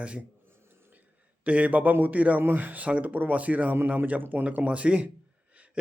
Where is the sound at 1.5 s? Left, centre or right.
Right.